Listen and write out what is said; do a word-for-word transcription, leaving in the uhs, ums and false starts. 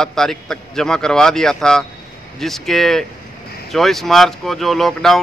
तारीख तक जमा करवा दिया था, जिसके चौबीस मार्च को जो लॉकडाउन।